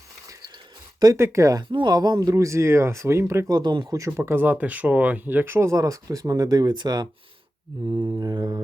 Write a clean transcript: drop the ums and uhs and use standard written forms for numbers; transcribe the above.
Та й таке. Ну, а вам, друзі, своїм прикладом хочу показати, що якщо зараз хтось мене дивиться.